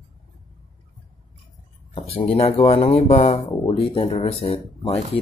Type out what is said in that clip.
Tapos ang ginagawa ng iba, uulitin, re-reset, makikita.